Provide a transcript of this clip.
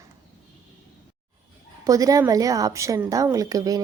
புதினா மல்லி ஆப்ஷன் தான், உங்களுக்கு.